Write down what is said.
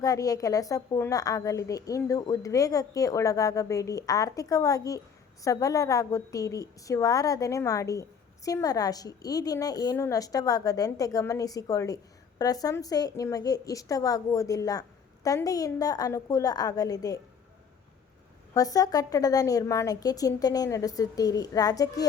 ಕಾಮಗಾರಿಯ ಕೆಲಸ ಪೂರ್ಣ ಆಗಲಿದೆ. ಇಂದು ಉದ್ವೇಗಕ್ಕೆ ಒಳಗಾಗಬೇಡಿ. ಆರ್ಥಿಕವಾಗಿ ಸಬಲರಾಗುತ್ತೀರಿ. ಶಿವಾರಾಧನೆ ಮಾಡಿ. ಸಿಂಹರಾಶಿ. ಈ ದಿನ ಏನೂ ನಷ್ಟವಾಗದಂತೆ ಗಮನಿಸಿಕೊಳ್ಳಿ. ಪ್ರಶಂಸೆ ನಿಮಗೆ ಇಷ್ಟವಾಗುವುದಿಲ್ಲ. ತಂದೆಯಿಂದ ಅನುಕೂಲ ಆಗಲಿದೆ. ಹೊಸ ಕಟ್ಟಡದ ನಿರ್ಮಾಣಕ್ಕೆ ಚಿಂತನೆ ನಡೆಸುತ್ತೀರಿ. ರಾಜಕೀಯ.